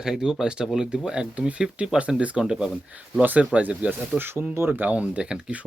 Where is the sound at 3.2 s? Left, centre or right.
Right.